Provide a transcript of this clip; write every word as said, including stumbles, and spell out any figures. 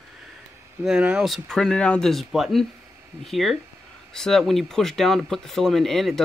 Then I also printed out this button here so that when you push down to put the filament in, it doesn't.